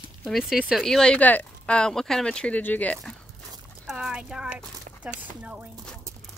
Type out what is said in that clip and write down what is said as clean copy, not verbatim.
Let me see. So Eli, you got, what kind of a tree did you get? I got the snow angel.